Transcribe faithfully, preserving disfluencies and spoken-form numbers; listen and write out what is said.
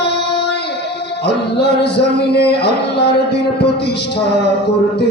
আল্লাহর জমিনে আল্লাহর দিন প্রতিষ্ঠা করতে।